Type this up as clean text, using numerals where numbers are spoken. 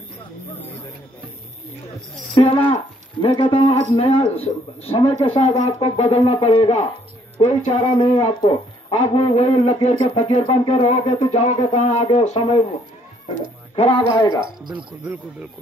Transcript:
पहला मैं कहता हूँ, आप नया समय के साथ आपको बदलना पड़ेगा, कोई चारा नहीं है आपको। आप वही लकीर के फकीर बन के रहोगे तो जाओगे कहाँ, आगे समय खराब आएगा। बिल्कुल, बिल्कुल, बिल्कुल।